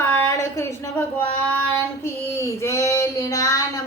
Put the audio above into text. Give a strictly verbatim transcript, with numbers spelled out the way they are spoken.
बाळ कृष्ण भगवान की जय. लीळा.